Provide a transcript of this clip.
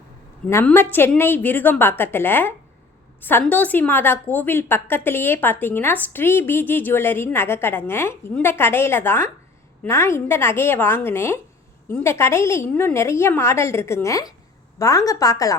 நம்ம சென்னை விருகம்பாக்கத்தில் சந்தோஷி மாதா கோவில் பக்கத்துலேயே பார்த்தீங்கன்னா ஸ்ரீ பிஜி ஜுவல்லரின்னு நகை கடைங்க. இந்த கடையில் தான் நான் இந்த நகையை வாங்கினேன். இந்த கடையில் இன்னும் நிறைய மாடல் இருக்குங்க. வாங்க பார்க்கலாம்.